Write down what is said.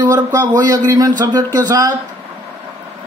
Verb का वही agreement subject के साथ।